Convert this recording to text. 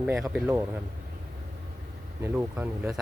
แม่เขาเป็นโรคนะครับ ในลูกเขานี่เหลือ